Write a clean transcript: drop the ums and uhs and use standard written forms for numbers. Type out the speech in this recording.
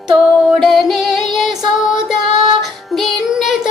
తోడనే యశోద గిన్నె.